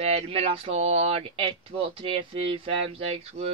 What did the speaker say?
Mellanslag 1, 2, 3, 4, 5, 6, 7.